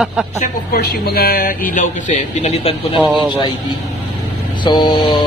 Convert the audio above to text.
Except of course yung mga ilaw kasi, pinalitan ko na ng HID. So,